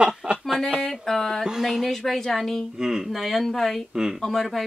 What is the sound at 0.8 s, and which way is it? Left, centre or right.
A woman's voice, centre.